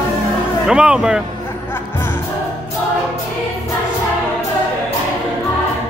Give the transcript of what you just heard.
Come on, bro.